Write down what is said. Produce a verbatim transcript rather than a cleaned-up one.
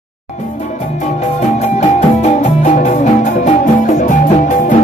(no speech)